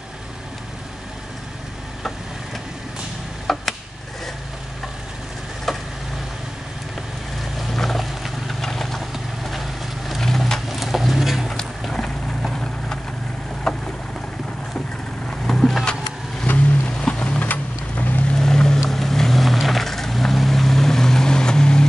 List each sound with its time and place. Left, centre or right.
3.5 s a sound: centre
5.7 s vehicle: centre
7.5 s vehicle: centre
11.8 s vehicle: centre
13.7 s boat: centre
15.2 s vehicle: centre
16.4 s vehicle: left
16.9 s rain: centre
18.3 s vehicle: centre